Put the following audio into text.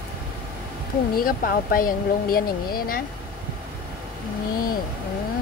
พรุ่งนี้ก็เป่าไปอย่างโรงเรียนอย่างนี้เลยนะ นี่